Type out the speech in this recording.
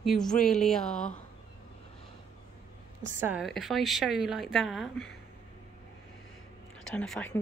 You really are. So if I show you like that, I don't know if I can